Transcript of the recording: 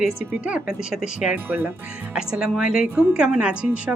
রেসিপিটা আপনাদের সাথে শেয়ার করলাম। আসসালামু আলাইকুম, কেমন আছেন সবাই?